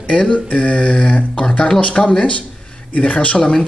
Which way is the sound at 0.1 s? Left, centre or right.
Left.